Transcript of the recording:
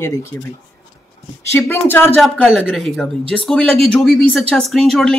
ये देखिए भाई, शिपिंग चार्ज आपका अलग रहेगा भाई। जिसको भी लगे जो भी पीस अच्छा स्क्रीनशॉट लें।